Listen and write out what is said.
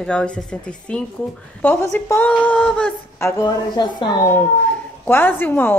Chegar aos 65. Povos e povas! Agora já são quase uma